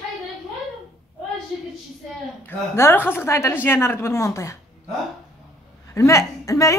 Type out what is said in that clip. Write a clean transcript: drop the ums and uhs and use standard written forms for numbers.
ضروري خاصك تعيط على جيانا راه تبغي تمونطيها. ها؟ الماء.